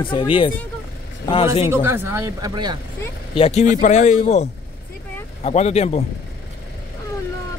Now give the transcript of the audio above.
11, 10. Ah, 5. Casas ahí para allá. ¿Sí? ¿Y aquí para allá vivís vos? Sí, para allá. ¿A cuánto tiempo? Como unos